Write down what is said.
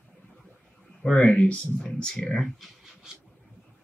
We're going to do some things here.